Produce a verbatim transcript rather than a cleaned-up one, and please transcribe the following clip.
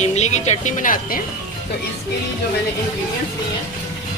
इमली की चटनी बनाते हैं, तो इसके लिए जो मैंने इंग्रेडिएंट्स लिए हैं।